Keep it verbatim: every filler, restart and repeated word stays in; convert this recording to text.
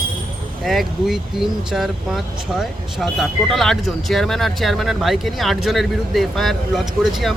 এক, দুই, তিন, চার, পাঁচ, ছয়, সাত, আট, টোটাল আটজন। চেয়ারম্যান আর চেয়ারম্যানের ভাইকে নিয়ে আটজনের বিরুদ্ধে এফআইআর লজ করেছি আমরা।